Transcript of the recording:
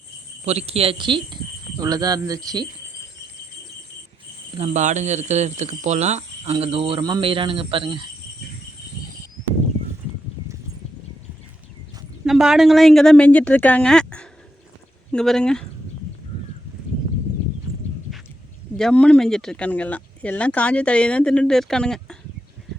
பொறுக்கியாச்சு, இவ்வளோதான் இருந்துச்சு. நம்ம ஆடுங்க இருக்கிற இடத்துக்கு போகலாம். அங்கே தூரமாக மேய்றானுங்க பாருங்கள். நம்ம ஆடுங்கள்லாம் இங்கே தான் மேய்ஞ்சிட்ருக்காங்க. இங்கே பாருங்க, ஜம்முன்னு மேய்ஞ்சிட்ருக்கானுங்க. எல்லாம் எல்லாம் காஞ்ச தலையை தான் தின்னுட்டு இருக்கானுங்க.